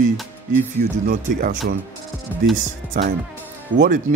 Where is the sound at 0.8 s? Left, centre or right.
Right.